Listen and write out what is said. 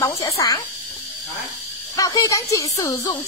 Bóng sẽ sáng. Và khi các anh chị sử dụng.